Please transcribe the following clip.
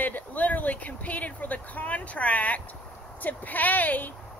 Literally competed for the contract to pay.